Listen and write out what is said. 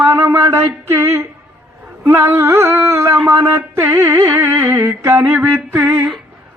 மனமடக்கி நல்ல மனத்தை கனிவித்து.